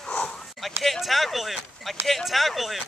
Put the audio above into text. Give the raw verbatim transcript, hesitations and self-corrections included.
I can't tackle him. I can't tackle him.